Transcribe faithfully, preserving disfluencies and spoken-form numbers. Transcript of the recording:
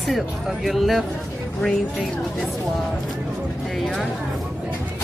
Tip of your left ring finger with this swab. There you are.